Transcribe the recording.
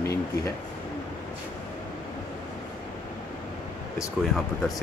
ज़मीन की है, इसको यहाँ प्रदर्शित।